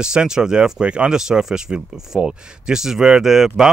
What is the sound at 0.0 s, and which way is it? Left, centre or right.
Speech, centre.